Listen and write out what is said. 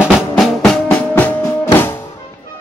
(no speech)